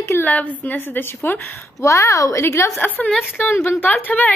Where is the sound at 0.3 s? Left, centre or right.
Centre.